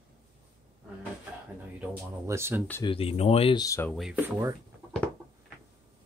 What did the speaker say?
All right, I know you don't want to listen to the noise, so wait for it.